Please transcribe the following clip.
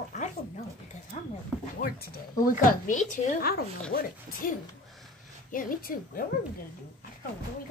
I don't know because I'm really bored today. Well, because me too. I don't know what to do. Yeah, me too. What are we gonna do? I don't know. What are we